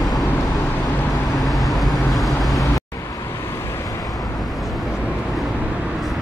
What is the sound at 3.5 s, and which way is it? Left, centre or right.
Vehicle, left.